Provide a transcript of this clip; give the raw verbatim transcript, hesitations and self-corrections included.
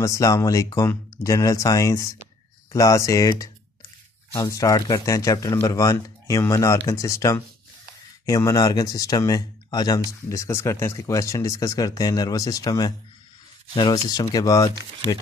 अस्सलाम वालेकुम। General science class eight हम स्टार्ट करते हैं chapter number one, human organ system. Human organ system में आज हम डिस्कस करते हैं, इसके क्वेश्चन डिस्कस करते हैं। नर्वस सिस्टम है, नर्वस सिस्टम के बाद।